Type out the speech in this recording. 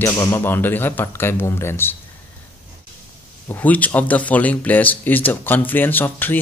India Burma boundary হয় Patkai Bum range. Which of the following place is the confluence of three